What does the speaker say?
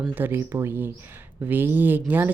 తొలగిపోయి 1000 యజ్ఞాలు.